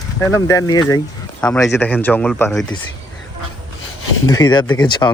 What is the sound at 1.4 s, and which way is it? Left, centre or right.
Speech, centre.